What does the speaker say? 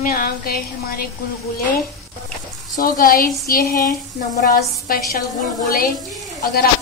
में आ गए हमारे गुलगुले। सो गाइस, ये है नमराज स्पेशल गुलगुले। अगर आप।